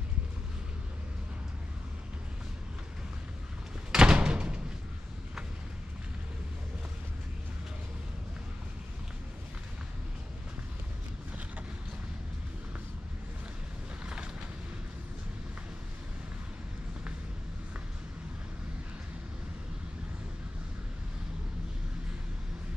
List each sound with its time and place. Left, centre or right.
3.9 s door: centre
14.0 s vehicle: centre